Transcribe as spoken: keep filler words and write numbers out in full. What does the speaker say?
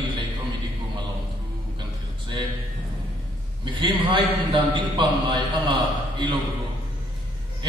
Lei committee ko malong thu kan thil che mi khim hai um dan ding pang ngai anga ilo ru.